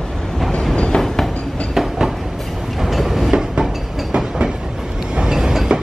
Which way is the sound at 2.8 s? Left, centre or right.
Centre.